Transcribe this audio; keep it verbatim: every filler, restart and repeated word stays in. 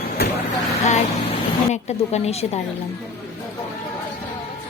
আর এখানে একটা দোকানে এসে দাঁড়ালাম।